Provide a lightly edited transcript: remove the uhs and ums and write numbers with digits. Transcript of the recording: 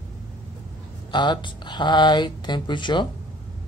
At high temperature.